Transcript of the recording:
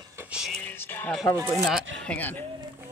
Probably not. Hang on.